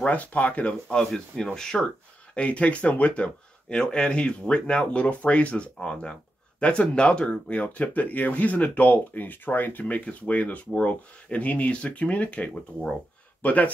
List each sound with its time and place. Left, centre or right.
0.0 s speech: left
1.1 s speech: centre
2.3 s speech: left